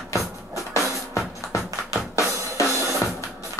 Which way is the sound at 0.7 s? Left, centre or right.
Left.